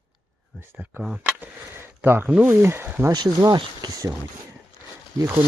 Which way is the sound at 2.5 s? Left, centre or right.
Right.